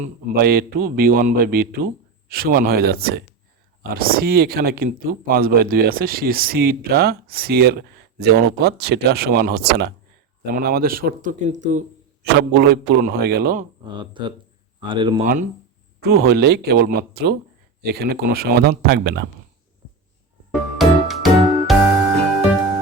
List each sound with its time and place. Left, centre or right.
0.0 s speech: right
13.8 s speech: centre
15.2 s speech: right
20.7 s music: centre